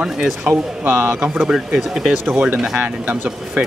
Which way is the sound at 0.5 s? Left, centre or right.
Right.